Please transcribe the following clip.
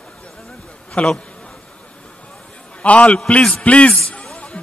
Hello. All, please, please.